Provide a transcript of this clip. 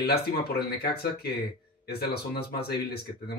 Lástima por el Necaxa, que es de las zonas más débiles que tenemos.